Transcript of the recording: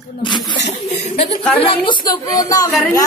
Karena ini 126. Karena ini.